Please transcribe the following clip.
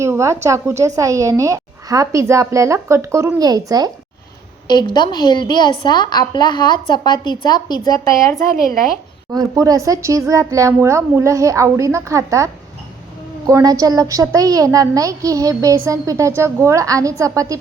किंवा चाकूच्या साहाय्याने हा पिझ्झा आपल्याला कट करून घ्यायचा आहे. एकदम हेल्दी असा आपला हा चपातीचा पिझ्झा तयार झालेला आहे. भरपूर असं चीज घातल्यामुळं मुलं हे आवडीनं खातात. कोणाच्या लक्षातही येणार नाही की हे बेसन पिठाचा घोळ आणि चपाती.